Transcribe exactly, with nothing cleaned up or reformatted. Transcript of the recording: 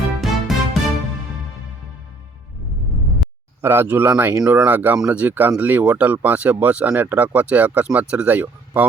રાજુલાના હિંડોરણા ગામ નજીક કાંધલી હોટલ પાસે બસ અને ટ્રક વચ્ચે અકસ્માત સર્જાયો. ભાવ.